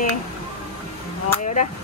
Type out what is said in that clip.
Oh, yaudah.